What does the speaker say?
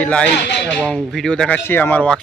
Live এবং video দেখাচ্ছি আমার।